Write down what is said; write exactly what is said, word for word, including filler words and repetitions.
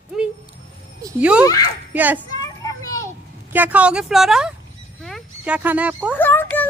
You? Yes. क्या खाओगे flora? क्या खाना है आपको?